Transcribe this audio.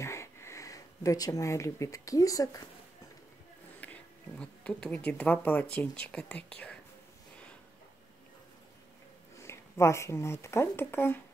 Дочь моя любит кисок. Вот тут выйдет два полотенчика таких. Вафельная ткань такая.